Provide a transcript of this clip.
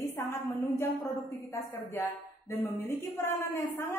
Sangat menunjang produktivitas kerja dan memiliki peranan yang sangat